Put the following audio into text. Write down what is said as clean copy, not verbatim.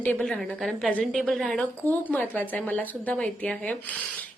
राहणं, कारण प्रेझेंटेबल राहणं खूप महत्त्वाचं आहे. मला सुद्धा माहिती आहे.